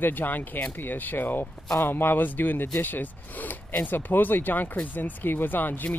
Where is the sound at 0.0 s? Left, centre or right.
Left.